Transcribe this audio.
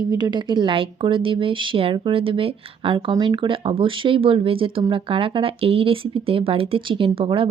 ভিডিওটাকে লাইক করে দিবে, শেয়ার করে দেবে আর কমেন্ট করে অবশ্যই বলবে যে তোমরা কারা কারা এই রেসিপিতে বাড়িতে চিকেন পকোড়া।